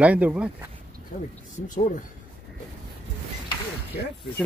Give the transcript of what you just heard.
Blind or what? Some sort of catfish.